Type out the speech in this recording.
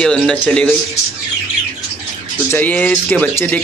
अंदर चले गई। तो चलिए इसके बच्चे देख।